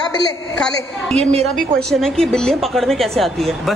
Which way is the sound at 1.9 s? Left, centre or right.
Centre.